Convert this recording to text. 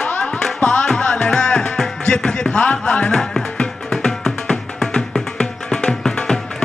पार दा लैना ऐ, जित्त हार दा लैना ऐ।